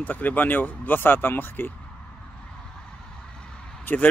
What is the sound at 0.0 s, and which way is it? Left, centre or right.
Speech, left.